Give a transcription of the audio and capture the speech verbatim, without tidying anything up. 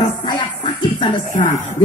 Saya sakit sampai sekarang.